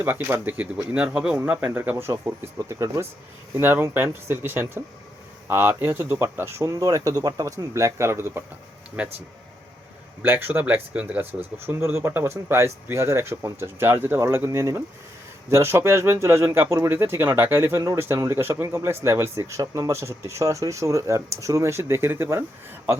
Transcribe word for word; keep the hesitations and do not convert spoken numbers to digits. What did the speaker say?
বাকি পার্ট দেখিয়ে দিব। ইনার হবে, ওড়না, প্যান্টের কাপড় সহ ফোর পিস প্রত্যেকটা ড্রেস। ইনার এবং প্যান্ট সিল্কি শ্যান্টেন। আর এই হচ্ছে দোপাট্টা, সুন্দর একটা দোপাট্টা পাচ্ছেন, ব্ল্যাক কালারের দোপাট্টা, ম্যাচিং ব্ল্যাক সুতা, ব্ল্যাক সিকোয়েন্সে কাজ করেছে। খুব সুন্দর দোপাট্টা পাচ্ছেন, প্রাইস দুই হাজার একশো পঞ্চাশ। যার যেটা ভালো লাগবে নিয়ে নেবেন। যারা শপে আসবেন, চলে আসবেন কাপড় বিডিতে। ঠিকানা Dhaka elephant road, eastern Mallika shopping complex, level six, shop number সাতষট্টি। সরাসরি শোরুমে এসে দেখে নিতে পারেন। অথবা।